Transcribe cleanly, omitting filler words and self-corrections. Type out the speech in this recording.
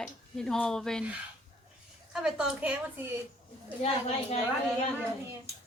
เฮ็ดห่อบ่เป็น เข้าไปตองแข็งมันสิ ย่าไปไกลย่าไป